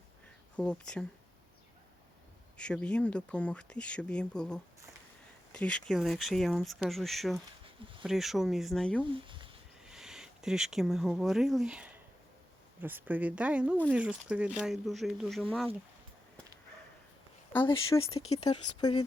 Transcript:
Хлопцям, щоб їм допомогти, щоб їм було трішки легше. Я вам скажу, що прийшов мій знайомий, трішки ми говорили, розповідає. Ну, вони ж розповідають дуже і дуже мало. Але щось таке та розповідає.